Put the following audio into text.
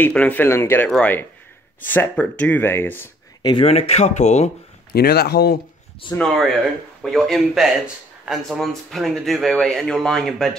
People in Finland get it right. Separate duvets. If you're in a couple, you know that whole scenario where you're in bed and someone's pulling the duvet away and you're lying in bed.